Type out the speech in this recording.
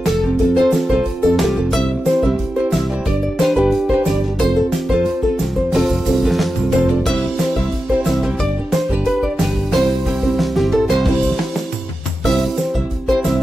(no speech)